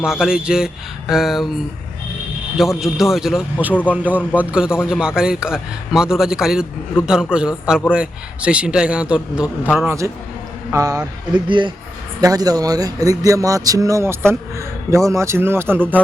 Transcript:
মা কালীর যে যখন যুদ্ধ হয়েছিল, অসুরগণ যখন বধ করেছিল, তখন যে মা কালীর, মা দুর্গা যে কালীর রূপ ধারণ করেছিল, তারপরে সেই সিনটা এখানে তো ধরানো আছে। আর এদিক দিয়ে দেখাচ্ছি দেখো তোমাকে, এদিক দিয়ে মা ছিন্ন মস্তান, যখন মা ছিন্ন মস্তান রূপ ধারণ।